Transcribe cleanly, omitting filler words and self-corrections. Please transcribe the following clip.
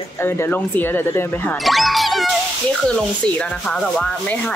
เออเดี๋ยวลงสีแล้วเดี๋ยวจะเดินไปหานะคะ นี่คือลงสีแล้วนะคะ แต่ว่าไม่ถ่าย